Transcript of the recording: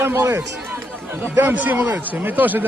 Молитися. Йдемо всі молитися. Ми теж йдемо.